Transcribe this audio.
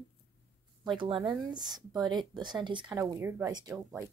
Like lemons, but the scent is kind of weird, but I still like.